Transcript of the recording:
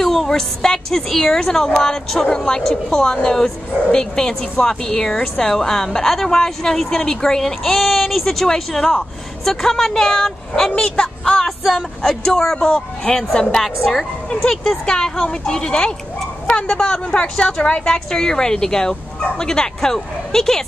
Will respect his ears, and a lot of children like to pull on those big fancy floppy ears. So, but otherwise, you know, he's going to be great in any situation at all. So come on down and meet the awesome, adorable, handsome Baxter and take this guy home with you today from the Baldwin Park Shelter. Right, Baxter? You're ready to go. Look at that coat. He can't